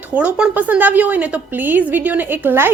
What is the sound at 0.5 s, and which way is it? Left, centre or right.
Speech, right.